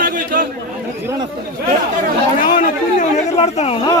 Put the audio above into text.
ಅವನು ಕುನ್ನಿ ಅವನು ಎದುರ್ಲಾಡ್ತಾನ ಅವನು.